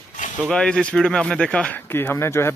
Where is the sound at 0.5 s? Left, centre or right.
Centre.